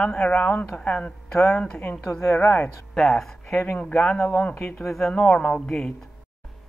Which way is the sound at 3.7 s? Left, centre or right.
Left.